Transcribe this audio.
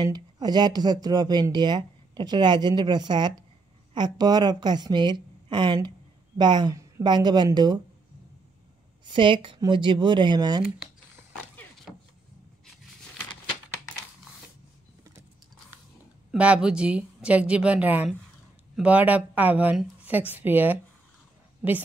And Ajatasattu of India, Dr. Rajendra Prasad, Akbar of Kashmir and Bangabandhu Sheikh Mujibur Rahman. Babuji Jagjivan Ram, Bird of Avon Shakespeare.